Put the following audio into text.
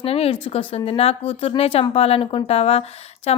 ఈడ్చుకొస్తుంది. నా కూతుర్నే చంపాలనుకుంటావా?